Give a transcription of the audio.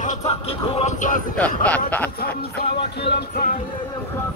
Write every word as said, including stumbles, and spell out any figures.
Hataki kuwa mzazi, anapita mzawa kila mtaa yeye.